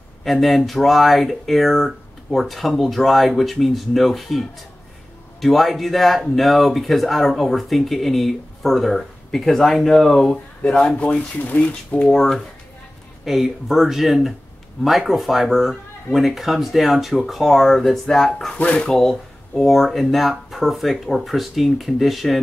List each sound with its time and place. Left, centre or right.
0.2 s speech: centre; by 12.1 s left
12.1 s speech: centre